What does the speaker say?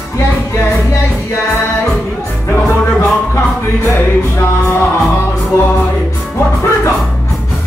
Yeah, yeah, yeah, yeah. Never go the wrong congregation, boy. What? Put it up.